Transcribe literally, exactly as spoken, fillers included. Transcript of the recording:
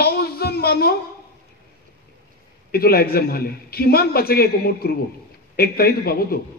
Thousand মানুহ এইটো exam ভালে কিমান বাচ্চাকে একমোডেট কৰিব? একটাইতো পাবতো।